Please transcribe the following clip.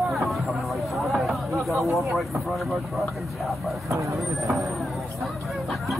Coming right towards us. He's gonna walk right in front of our truck and stop us. Yeah, look at that.